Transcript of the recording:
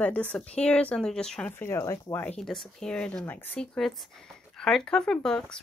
That disappears, and they're just trying to figure out like why he disappeared and like secrets. Hardcover books,